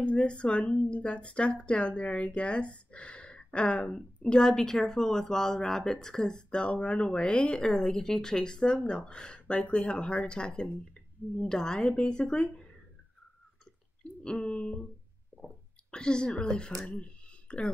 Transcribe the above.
This one got stuck down there, I guess. You gotta be careful with wild rabbits because they'll run away, or like if you chase them, they'll likely have a heart attack and die, basically. Which isn't really fun. Or